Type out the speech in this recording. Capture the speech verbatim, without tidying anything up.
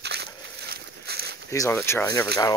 He's on the trail. I never got